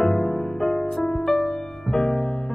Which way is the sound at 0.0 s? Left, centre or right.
Centre.